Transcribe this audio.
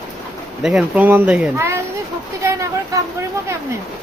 দেখেন প্রমাণ দেখেন। হ্যাঁ, যদি শক্তিটাই না করে কাম করিব কেমনে?